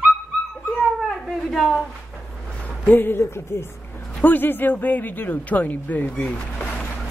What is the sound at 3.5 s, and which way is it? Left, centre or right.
Speech, left.